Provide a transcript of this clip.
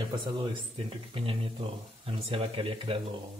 Año pasado, Enrique Peña Nieto anunciaba que había creado